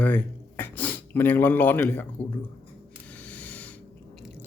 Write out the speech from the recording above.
ย มันยังร้อนๆอยู่เลยอ่ะโอ้โหดู